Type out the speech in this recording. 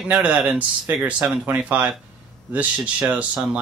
Note that in figure 725, this should show sunlight.